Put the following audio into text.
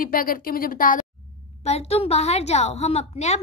कृपया करके मुझे बता दो। पर तुम बाहर जाओ, हम अपने आप।